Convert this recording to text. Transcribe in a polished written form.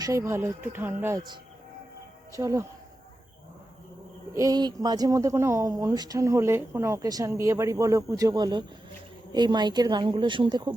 ভালো, একটু ঠান্ডা আছে। চলো, এই মাঝে মধ্যে কোনো অনুষ্ঠান হলে, কোনো অকেশন, বিয়ে বাড়ি বলো, পুজো বলো, এই মাইকের গানগুলো শুনতে খুব।